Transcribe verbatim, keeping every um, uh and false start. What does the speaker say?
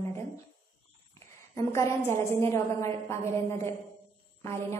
നമുക്കറിയാം, ജലജന്യ രോഗങ്ങൾ പകരുന്നത് മലിന.